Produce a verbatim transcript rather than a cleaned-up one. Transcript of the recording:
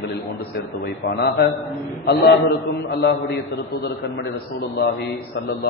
ஒன்று சேர்த்து வைப்பானாக. அல்லாஹிற்கும் அல்லாஹுடைய திருத்தூதர் கண்மணி ரசூலுல்லாஹி ஸல்லல்லாஹு.